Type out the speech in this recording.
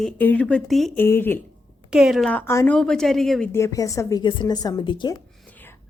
77-ൽ കേരള അനൗപചാരിക വിദ്യാഭ്യാസ വികസന സമിതിക്ക്.